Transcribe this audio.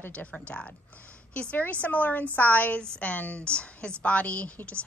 A different dad. He's very similar in size and his body. He just